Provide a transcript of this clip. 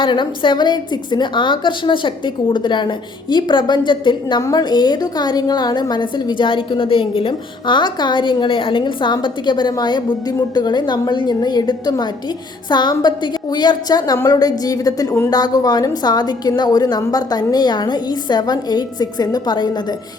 കാരണം 786-ന് ആകർഷണ ശക്തി കൂടുതലാണ്. ഈ പ്രപഞ്ചത്തിൽ നമ്മൾ ഏതു കാര്യങ്ങളാണ് മനസ്സിൽ വിചാരിക്കുന്നത് എങ്കിലും ആ കാര്യങ്ങളെ അല്ലെങ്കിൽ സാമ്പത്തികപരമായ ബുദ്ധിമുട്ടുകളെ നമ്മളിൽ നിന്ന് എടുത്തു മാറ്റി സാമ്പത്തിക ഉയർച്ച നമ്മളുടെ ജീവിതത്തിൽ ഉണ്ടാകുവാനും സാധിക്കുന്ന ഒരു നമ്പർ തന്നെയാണ് ഈ 786 എന്ന് പറയുന്നത്.